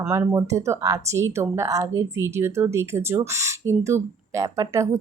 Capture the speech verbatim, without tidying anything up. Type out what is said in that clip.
আমার মধ্যে তো আছেই, তোমরা আগের ভিডিওতেও দেখেছো। কিন্তু ব্যাপারটা।